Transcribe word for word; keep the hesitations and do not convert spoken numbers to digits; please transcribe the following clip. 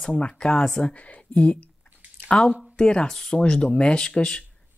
Na casa e alterações domésticas.